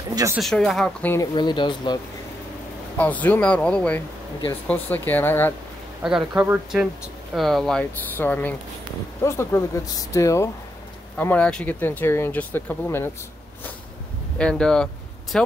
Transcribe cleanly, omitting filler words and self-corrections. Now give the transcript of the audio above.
And just to show you how clean it really does look, I'll zoom out all the way and get as close as I can. I got a covered tint lights, so I mean, those look really good still. I'm gonna actually get the interior in just a couple of minutes. And tell